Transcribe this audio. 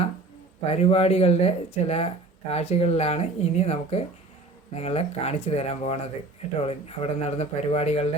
പരിപാടികളുടെ ചില കാഴ്ചകളിലാണ് ഇനി നമുക്ക് നിങ്ങളെ കാണിച്ചു തരാൻ പോണത് കേട്ടോ. അവിടെ നടന്ന പരിപാടികളുടെ.